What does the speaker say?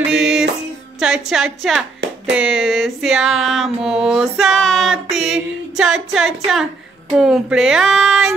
Feliz, cha, cha, cha, te deseamos a ti, cha, cha, cha, cumpleaños.